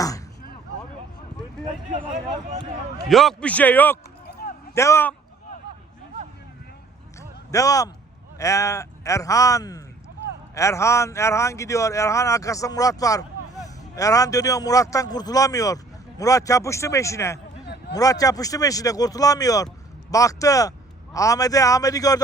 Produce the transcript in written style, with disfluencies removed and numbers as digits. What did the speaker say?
Yok bir şey yok. Devam. Devam. Erhan. Erhan gidiyor. Erhan arkasında Murat var. Erhan dönüyor. Murat'tan kurtulamıyor. Murat yapıştı peşine. Murat yapıştı peşine, kurtulamıyor. Baktı. Ahmet'i gördü.